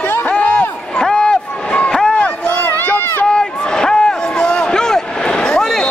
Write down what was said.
Half, half, half. Jump sides, half. Do it. Run it.